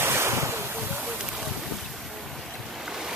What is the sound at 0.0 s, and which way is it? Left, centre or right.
Waves, right.